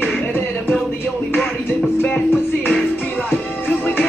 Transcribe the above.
And let them know the only party that was back was here. Be like, 'cause we